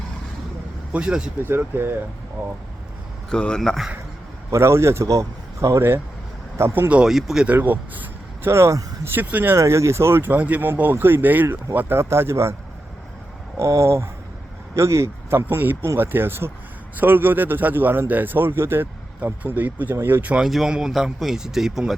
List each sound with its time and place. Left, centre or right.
0.9 s speech: centre
1.5 s speech: right
3.2 s speech: centre
4.5 s a man's voice: right
6.7 s speech: right
7.0 s speech: centre
7.4 s speech: right
8.4 s speech: right
9.1 s speech: right
9.6 s speech: right
13.6 s a man's voice: right
15.4 s speech: right
20.4 s speech: centre